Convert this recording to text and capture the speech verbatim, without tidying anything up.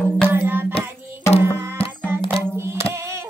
तल पानी घाट सखिए।